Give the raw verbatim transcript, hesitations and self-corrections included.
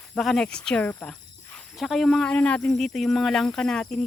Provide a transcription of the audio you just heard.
Baka next year pa. Tsaka yung mga ano natin dito, yung mga langka natin.